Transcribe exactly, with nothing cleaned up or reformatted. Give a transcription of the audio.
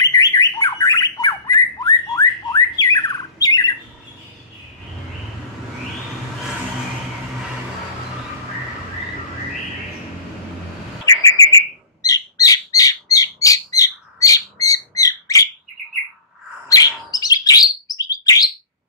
(no speech)